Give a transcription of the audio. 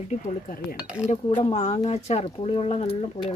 അടിപൊളി കറിയാണ്. ഇതിന്റെ കൂടെ മാങ്ങാച്ചാർ, പുളിയുള്ള നല്ല പുളിയുള്ള.